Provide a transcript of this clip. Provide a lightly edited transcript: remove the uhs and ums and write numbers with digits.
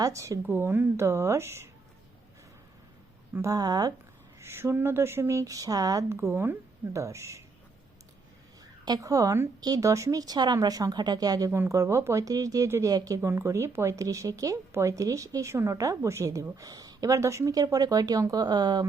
5 গুণ 10 ভাগ 0.7 গুণ 10। এখন এই দশমিক ছাড়া আমরা সংখ্যাটাকে আগে গুণ করব। 35 দিয়ে যদি 1কে গুণ করি, 35 একে 35, এই শূন্যটা বসিয়ে দেব। এবার দশমিকের পরে কয়টি অঙ্ক?